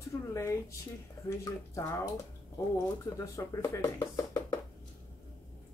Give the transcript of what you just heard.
Leite vegetal ou outro da sua preferência.